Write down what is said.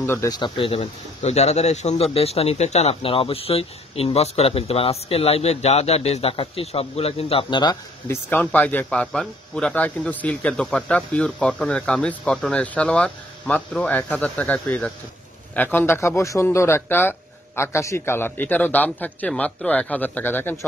সুন্দর ড্রেসটা পেয়ে যাবেন। তো যারা যারা এই সুন্দর ড্রেসটা নিতে চান আপনারা অবশ্যই ইনবক্স করে ফেলতে পারেন। আজকে লাইভে যা যা ড্রেস দেখাচ্ছি সবগুলো কিন্তু আপনারা ডিসকাউন্ট প্রাইজে পাবেন। পুরাটাই কিন্তু সিল্কের দোপাট্টা, পিওর কটনের কামিজ, কটনের সালোয়ার, মাত্র 1000 টাকায় পেয়ে যাচ্ছে। এখন দেখাবো সুন্দর একটা আকাশি কালার, এটারও দাম থাকছে মাত্র 1000 টাকা। দেখেন।